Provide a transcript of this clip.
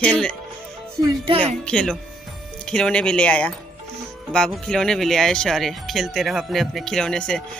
खेलो, खिलौने भी ले आया बाबू, खिलौने भी ले आए शौर्य। खेलते रहो अपने अपने खिलौने से।